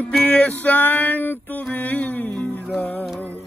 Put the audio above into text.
Empieza en tu vida.